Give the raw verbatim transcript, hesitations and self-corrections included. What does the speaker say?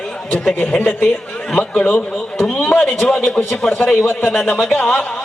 ಜೊತೆಗೆ ಹೆಂಡತಿ, ಮಕ್ಕಳು ತುಂಬಾ ನಿಜವಾಗ್ಲೂ ಖುಷಿ ಪಡ್ತಾರೆ. ಇವತ್ತ ನನ್ನ ಮಗ.